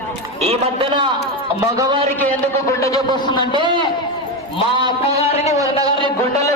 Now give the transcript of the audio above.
ఈ మధ్యన మగవారికి ఎందుకు గుండె జబ్బు వస్తుందంటే మా అక్కగారిని వదిన గారిని గుండెలు.